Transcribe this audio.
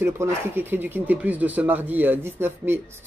C'est le pronostic écrit du Quinté Plus de ce mardi 19 mai.